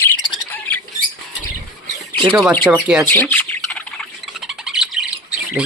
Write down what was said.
এটাও বাচ্চা বাকি আছে।